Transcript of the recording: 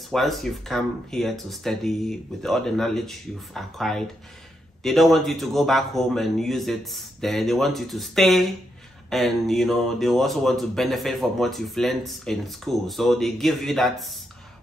Once you've come here to study with all the knowledge you've acquired, they don't want you to go back home and use it there. They want you to stay, and they also want to benefit from what you've learned in school. So they give you that